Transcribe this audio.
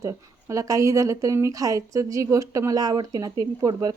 मला काही झालं तरी मी खायचं, जी गोष्ट मला आवडते ना, ते मी पोटभर.